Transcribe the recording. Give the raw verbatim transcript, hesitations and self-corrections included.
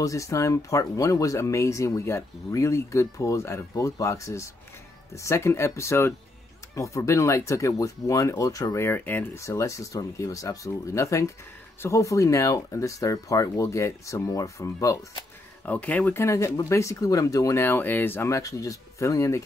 This time, part one was amazing. We got really good pulls out of both boxes. The second episode, well, Forbidden Light took it with one ultra rare, and Celestial Storm gave us absolutely nothing. So hopefully now in this third part, we'll get some more from both. Okay, we kind of get, but basically what I'm doing now is I'm actually just filling in the